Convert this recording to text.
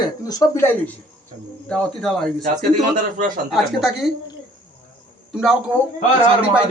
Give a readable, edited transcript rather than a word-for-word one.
কিন্তু সব বিলাই লইছে, তা অতিথালা হয়ে গেছে। আজকে থেকে তারা পুরা শান্তি। আজকে থাকি তোমরাও কও শান্তি পাই।